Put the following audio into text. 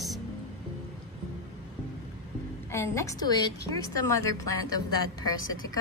And next to it, here's the mother plant of that parasitica.